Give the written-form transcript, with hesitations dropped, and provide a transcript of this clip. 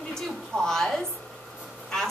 To do. Pause.